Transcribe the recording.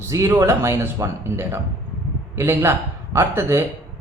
0ல் -1 இந்த இடம் இல்லைங்களா? அடுத்தது.